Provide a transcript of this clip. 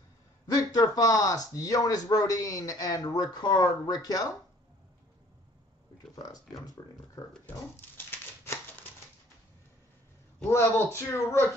Victor Fasth, Jonas Brodin, and Ricard Rakell. Victor Fasth, Jonas Brodin, Ricard Rakell. Level 2 rookie.